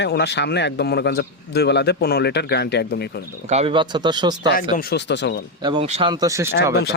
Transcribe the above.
ওনার সামনে একদম মনে করেন যে দুই বেলাতে 15 লিটার গ্যারান্টি একদমই করে দেবো। গাভী বাচ্চা তো সুস্থ আছে, একদম সুস্থ সবল এবং শান্ত শিষ্ট হবে একদম। তো।